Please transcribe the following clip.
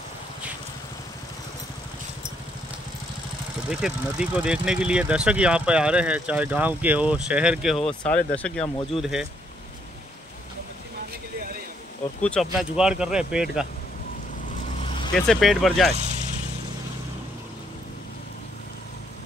तो देखिए नदी को देखने के लिए दर्शक यहाँ पर आ रहे हैं, चाहे गांव के हो शहर के हो, सारे दर्शक यहाँ मौजूद है। और कुछ अपना जुगाड़ कर रहे हैं पेट का, कैसे पेट भर जाए।